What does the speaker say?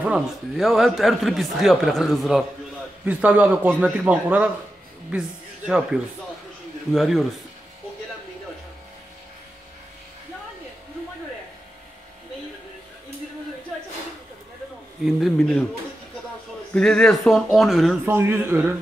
Almış. Ya her türlü pisliği yapıyor Kırgızlar. Biz tabii abi kozmetik bank olarak biz şey yapıyoruz. Uyarıyoruz. O gelen maili açar. Yani duruma göre mail indirimi duyunca açabilirim tabii. Neden olmasın? İndirim indirim. O dakikadan sonra Bir de son 10 ürün, son 100 ürün.